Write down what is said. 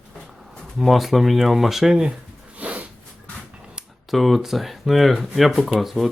Масло міняв в машині. То це. Ну, я показував.